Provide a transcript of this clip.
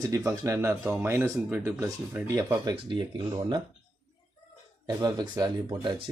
Function என்ன அர்த்தம்? Minus infinity plus infinity f of x dx ஒன்னா. F of X value போட்டாச்சு.